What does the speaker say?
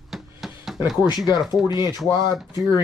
And of course you got a 40-inch wide Fury.